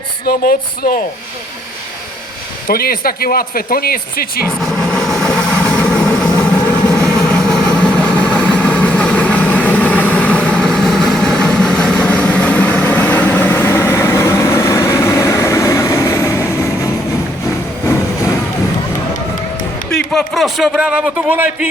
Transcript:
Mocno, mocno. To nie jest takie łatwe, to nie jest przycisk. I poproszę o brawa, bo to było najpiękniejsze.